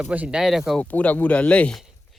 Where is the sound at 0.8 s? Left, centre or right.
Left.